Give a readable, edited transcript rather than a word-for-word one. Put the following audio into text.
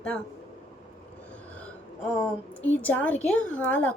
ಈ ಜಾರಿಗೆ ಹಾಲು.